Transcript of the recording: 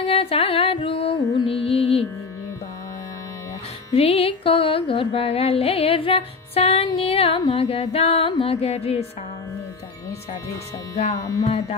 Sa ru ni ba ri ko go ba le ra sa ni ra ma ga da ma ga ri sa ni da ni sa ri sa ga ma da.